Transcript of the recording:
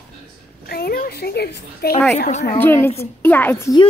I know sugar steaks All right, are. Jane, it's you.